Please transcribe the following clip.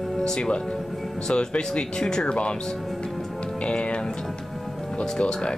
See, look. So there's basically two trigger bombs, and let's kill this guy.